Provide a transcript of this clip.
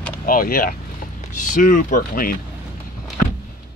Oh yeah, super clean.